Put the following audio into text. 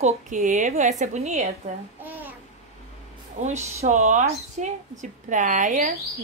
Coqueiro, essa é bonita? É. Um short de praia.